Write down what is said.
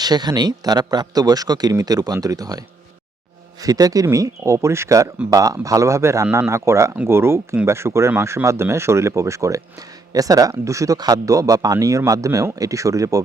সেখানেই তারা প্রাপ্তবয়স্ক কৃমিতে রূপান্তরিত হয়। ফিতাকৃমি অপরিষ্কার বা ভালোভাবে রান্না না করা গরু কিংবা শূকরের মাংসের মাধ্যমে শরীরে প্রবেশ করে। এছাড়া দূষিত খাদ্য বা পানীয়ের মাধ্যমেও এটি শরীরে প্রবেশ।